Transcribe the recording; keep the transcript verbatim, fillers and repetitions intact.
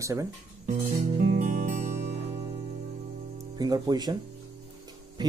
Seven, finger position.